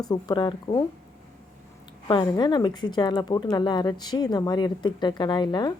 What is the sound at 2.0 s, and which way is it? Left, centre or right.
A woman's voice, centre.